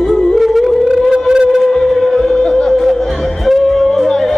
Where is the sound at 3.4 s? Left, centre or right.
Centre.